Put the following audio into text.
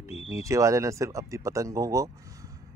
नीचे वाले ने सिर्फ अपनी पतंगों को।